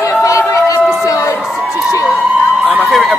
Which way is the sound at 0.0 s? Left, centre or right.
Left.